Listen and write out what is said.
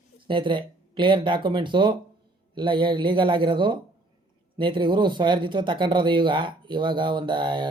ಸ್ನೇಹಿತರೆ, clear documents ಎಲ್ಲ legal ಆಗಿರೋದು. ಸ್ನೇಹಿತರೆ, ಇವರು ಸ್ವಯಾರ್ಜಿತ ತಗೊಂಡಿರೋದು. ಇವಾಗ ಒಂದು.